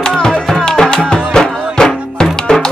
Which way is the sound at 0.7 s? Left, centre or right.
Centre.